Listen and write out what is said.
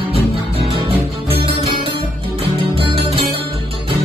(no speech)